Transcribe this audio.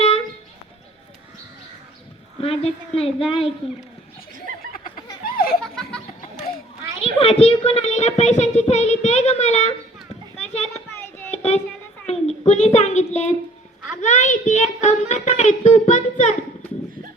माझ्याकडे नाही, जा की. आई, भाजी विकून आलेल्या पैशांची थैली दे ग मला. कशाला पाहिजे? कशाला कुणी सांगितले? अगं, इथे एक गंमत आहे, तू पण चल.